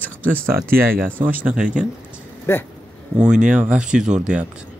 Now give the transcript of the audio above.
Chiqibdi, тяга si mana shunaqa ekan. O'yini ham вообще zo'r deyapti.